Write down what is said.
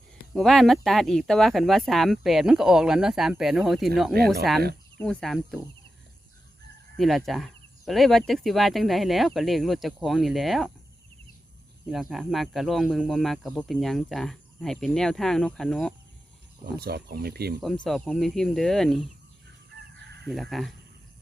เมื่อวานมาตัดอีกแต่ว่าคันว่า38มันก็ออกแล้วเนาะ38เนาะของที่เนาะงูสามตัวนี่ล่ะจ้ะก็เลยว่าจักสิว่าจังไดแล้วก็เลขรถเจ้าของนี่แล้ว นี่ล่ะค่ะมากกะลองเบิ่งบ่มากกะบ่เป็นหยังจ้ะให้เป็นแนวทางเนาะค่ะเนาะ ความสอบของแม่พิมพ์ ความสอบของแม่พิมพ์เด้อนี่ นี่ล่ะค่ะ